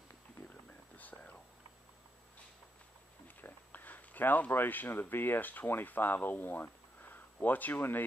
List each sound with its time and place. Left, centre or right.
0.9 s whispering: left
3.3 s speech: left